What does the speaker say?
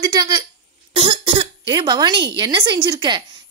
வந்துட்டாங்க. ஏ பவானி, என்ன செஞ்சிருக்க?